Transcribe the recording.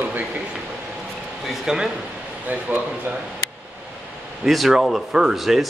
Vacation. Please come in. Nice welcome sign. These are all the furs, eh?